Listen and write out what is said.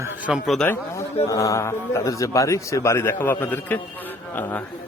সম্প্রদায়, তাদের যে বাড়ি, সে বাড়ি দেখাবো আপনাদেরকে।